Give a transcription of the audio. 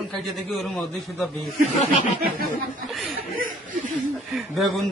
কেটে দেখি ওর মধ্যে শুধু বীজ। বেগুন।